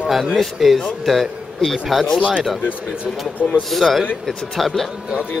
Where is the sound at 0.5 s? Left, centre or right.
Centre.